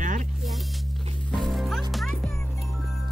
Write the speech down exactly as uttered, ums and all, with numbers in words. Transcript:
Got it? Yeah.